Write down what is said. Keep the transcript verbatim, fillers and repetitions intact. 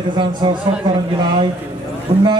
जान्छ सप्तरङ्गीलाई।